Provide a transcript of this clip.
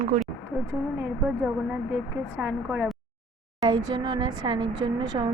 করি। তো চলুন এরপর জগন্নাথ দেবকে স্নান করাবো, তাই জন্য ওনার স্নানের জন্য।